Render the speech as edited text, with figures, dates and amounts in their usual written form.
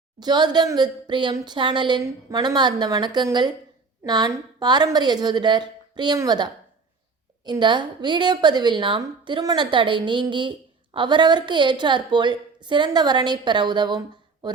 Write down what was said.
ஜோதிடம் வித் பிரியம் சேனலின் மனமார்ந்த வணக்கங்கள். நான் பாரம்பரிய ஜோதிடர் பிரியம்வதா. இந்த வீடியோ பதிவில் நாம் திருமண தடை நீங்கி அவரவருக்கு ஏற்றாற்போல் சிறந்த வரனை பெற உதவும் ஒரு